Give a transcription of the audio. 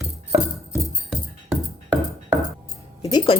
ఇది కొంచెం.